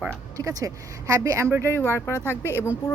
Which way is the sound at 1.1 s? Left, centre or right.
Right.